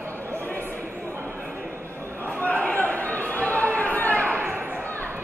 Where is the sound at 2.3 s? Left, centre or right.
Left.